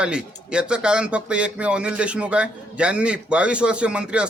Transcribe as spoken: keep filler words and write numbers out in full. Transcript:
आली. याचं कारण फक्त एकमेव अनिल देशमुख आहे, ज्यांनी बावीस वर्ष मंत्री.